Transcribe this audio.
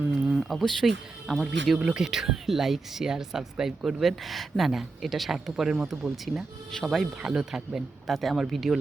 অবশ্যই আমার ভিডিওগুলোকে একটু like, share, subscribe করবেন। না না, এটা স্বার্থপরের মতো বলছি না। সবাই ভালো থাকবেন, তাতে আমার ভিডিও।